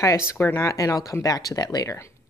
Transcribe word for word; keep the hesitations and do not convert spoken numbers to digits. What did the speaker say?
Tie a square knot, and I'll come back to that later.